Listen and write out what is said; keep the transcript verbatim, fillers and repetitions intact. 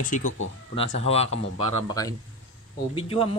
Siko ko. Punasan, hawakan mo para baka... Oh, videohan mo.